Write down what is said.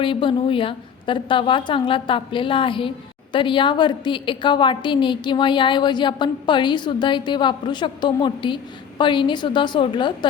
बनवूया. तर तवा चांगला तापलेला आहे. तर यावरती एका वाटीने किंवा याऐवजी आपण पळीसुद्धा इथे वापरू शकतो, मोठी पळीने सुद्धा सोडलं.